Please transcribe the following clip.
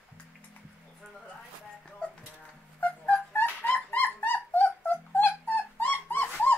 Turn the light back on now.